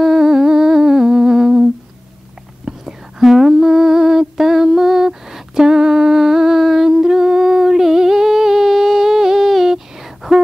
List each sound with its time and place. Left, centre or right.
0.0 s humming: centre
2.7 s whispering: right
3.2 s a sound: centre